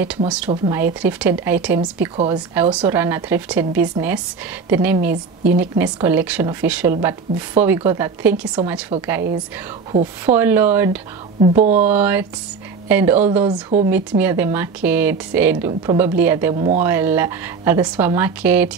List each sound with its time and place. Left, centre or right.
0.5 s a woman's voice: centre
10.2 s a woman's voice: centre
11.4 s speech: right
11.8 s a woman's voice: centre
16.5 s a woman's voice: centre
16.8 s a woman's voice: centre